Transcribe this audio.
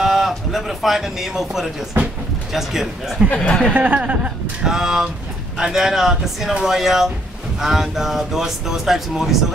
A little bit of Finding Nemo footages. Just kidding. And then Casino Royale and those types of movies. So.